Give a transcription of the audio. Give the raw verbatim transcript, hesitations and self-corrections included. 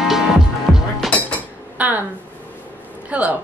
That's not gonna work. Um, hello.